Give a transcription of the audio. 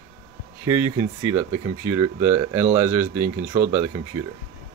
Here you can see that the analyzer is being controlled by the computer.